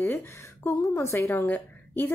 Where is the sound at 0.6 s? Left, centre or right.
Left.